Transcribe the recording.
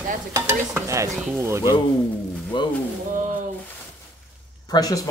That's a Christmas tree. That's cool looking. Whoa, whoa. Whoa. Precious.